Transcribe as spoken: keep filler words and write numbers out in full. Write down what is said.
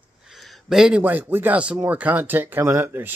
But anyway, we got some more content coming up. There's